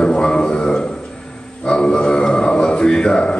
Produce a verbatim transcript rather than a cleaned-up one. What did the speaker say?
Al, al, all'attività.